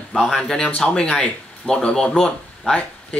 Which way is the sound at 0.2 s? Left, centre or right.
Centre.